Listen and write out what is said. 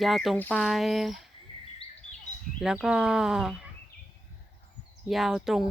ยาวตรงไป แล้วก็ ยาวตรง